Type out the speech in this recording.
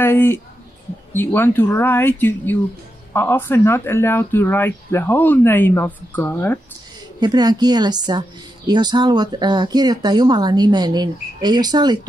You want to write, you are often not allowed to write the whole name of God. Hebrean kielessä, jos haluat kirjoittaa Jumalan nimen, niin ei ole sallittu.